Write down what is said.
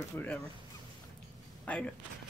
Food ever. I.